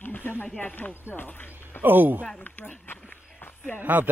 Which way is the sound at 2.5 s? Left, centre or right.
Left.